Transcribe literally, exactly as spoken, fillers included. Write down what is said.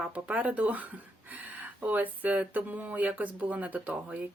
Попереду. Ось, тому якось було не до того.